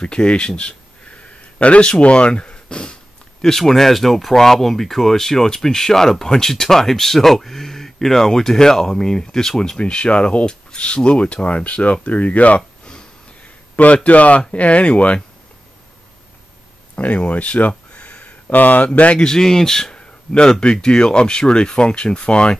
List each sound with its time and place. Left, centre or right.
0.0 s speech: left
0.6 s a sound: left
1.8 s speech: left
3.4 s speech: centre
9.8 s speech: left
10.4 s a sound: left
11.1 s speech: left
14.0 s speech: left
16.9 s speech: left
17.9 s a sound: left
18.5 s speech: left
19.1 s speech: centre; by 22.5 s left